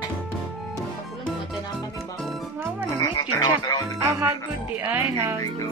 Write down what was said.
Mama na may siya. Ah, hagod di ay hagod.